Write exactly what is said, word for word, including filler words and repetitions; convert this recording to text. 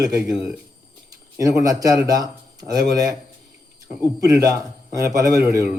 കഴിക്കുന്നത്. ഇതിനെ കൊണ്ട് അച്ചാറിടാം, അതേപോലെ ഉപ്പിലിടാം, അങ്ങനെ പല പരിപാടികളുണ്ട്.